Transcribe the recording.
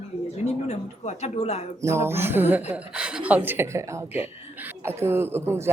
ရင်းနှီးမြှုပ်နှံမှုတစ်ခုကထပ်တိုးလာရော နော်ဟုတ်တယ်ဟုတ်ကဲ့အခု။